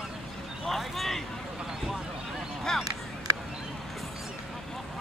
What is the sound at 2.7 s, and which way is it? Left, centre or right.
Chop, centre.